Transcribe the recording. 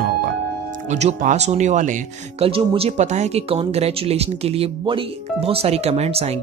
होगा। और जो पास होने वाले हैं कल, जो मुझे पता है कि कॉन्ग्रेचुलेशन के लिए बहुत सारी कमेंट्स आएंगी।